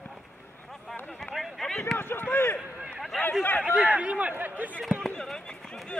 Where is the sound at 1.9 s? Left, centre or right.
Left.